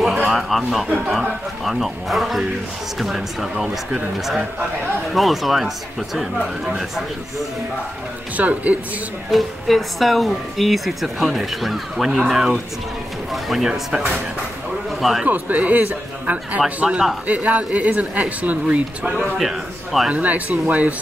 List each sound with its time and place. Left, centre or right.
0.0 s a sound: centre
1.6 s speech: centre
8.4 s speech: right
9.3 s speech: centre
15.2 s speech: right
19.3 s a man's voice: centre
20.1 s speech: right